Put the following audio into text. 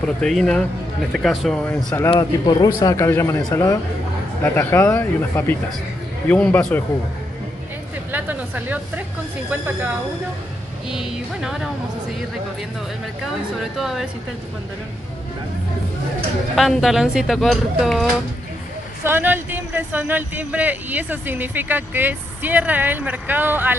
Proteína, en este caso ensalada tipo rusa, acá le llaman ensalada, la tajada y unas papitas y un vaso de jugo. Este plato nos salió 3,50 cada uno y bueno, ahora vamos a seguir recorriendo el mercado y sobre todo a ver si está tu pantalón. Pantaloncito corto. Sonó el timbre, sonó el timbre y eso significa que cierra el mercado a